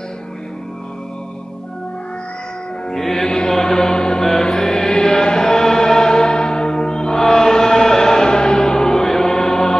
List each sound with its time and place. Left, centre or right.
2.9 s music: centre